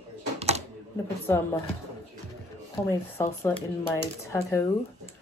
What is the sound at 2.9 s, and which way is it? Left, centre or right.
Speech, centre.